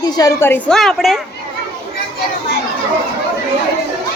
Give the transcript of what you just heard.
શરૂ કરીશું, હા, આપણે.